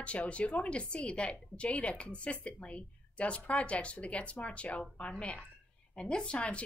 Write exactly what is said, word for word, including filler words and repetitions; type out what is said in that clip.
Shows, you're going to see that Jada consistently does projects for the Get Smart Show on math. And this time she